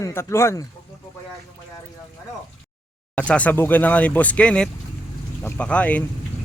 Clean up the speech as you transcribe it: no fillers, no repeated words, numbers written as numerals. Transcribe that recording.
Tatluhan. Huwag mong pabayaan yung mayari ng ano. At sasabugan na nga ni Boss Kenneth ng pakain.